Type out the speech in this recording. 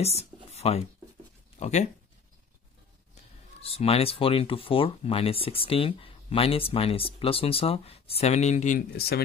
5. Okay, so minus 4 into 4 minus 16, minus minus plus हुन्छ, 17.